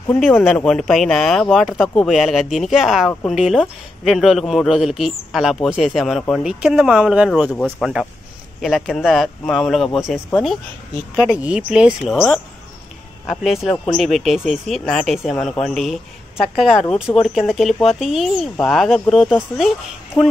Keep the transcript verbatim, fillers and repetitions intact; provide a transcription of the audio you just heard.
కుండీ ఉందనుకోండి, పైన వాటర్ తక్కువ పోయాలి కదా దీనికి, ఆ కుండీలో రెండు రోజులకు మూడు రోజులకి అలా పోసేసామనుకోండి. కింద మామూలుగానే రోజు పోసుకుంటాం. ఇలా కింద మామూలుగా పోసేసుకొని ఇక్కడ ఈ ప్లేస్లో ఆ ప్లేస్లో కుండీ పెట్టేసేసి నాటేసామనుకోండి, చక్కగా రూట్స్ కూడా కిందకి వెళ్ళిపోతాయి, బాగా గ్రోత్ వస్తుంది. కుండీ.